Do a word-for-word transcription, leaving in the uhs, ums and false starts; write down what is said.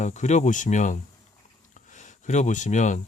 그려보시면 그려보시면.